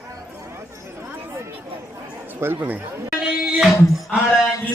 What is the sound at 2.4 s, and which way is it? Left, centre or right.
Speech, right.